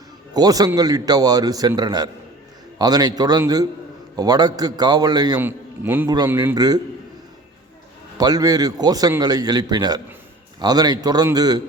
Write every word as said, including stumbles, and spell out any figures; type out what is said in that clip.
கோஷங்கள் இட்டவாறு சென்றனர். அதனைத் தொடர்ந்து வடக்கு காவல் நிலையம் முன்புறம் நின்று பல்வேறு கோஷங்களை எழுப்பினர். அதனைத் தொடர்ந்து.